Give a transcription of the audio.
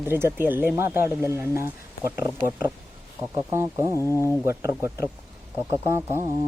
ಜೊತೆಯಲ್ಲೇ ಮಾತಾಡೋದಿಲ್ಲಣ್ಣ. ಕೊಟ್ರು ಕೊಟ್ರು ಕೊಕ್ಕ ಕಾಕ, ಗೊಟ್ರು ಗೊಟ್ರು ಕೊಕ್ಕ ಕಾಕ.